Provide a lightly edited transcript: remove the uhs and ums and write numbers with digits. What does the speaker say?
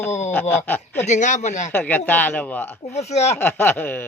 บ่ มันสิงามมันน่ะ กะตาแล้วบ่ กูบ่เชื่อ เออ